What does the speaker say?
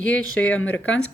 Є ще й американська.